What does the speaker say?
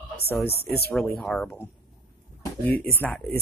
So it's really horrible. It's not.